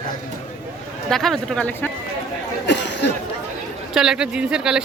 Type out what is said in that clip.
দেখাবে দুটো কালেকশন। চলো একটা জিন্সের কালেকশন।